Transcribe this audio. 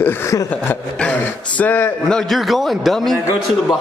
Set. No, you're going, dummy. When I go to the